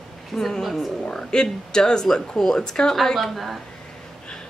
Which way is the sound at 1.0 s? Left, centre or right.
Centre.